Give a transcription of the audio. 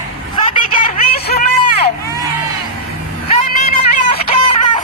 Θα την κερδίσουμε! Δεν είναι διασκέδαση!